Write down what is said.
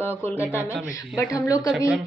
कोलकाता में। कोलकाता में की है। बट हम लोग कभी। छपरा में।